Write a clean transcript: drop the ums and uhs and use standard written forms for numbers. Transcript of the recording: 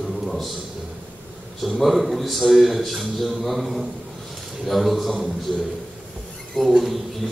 들고 나왔을 때 정말 우리 사회의 진정한 양극화 문제 또 이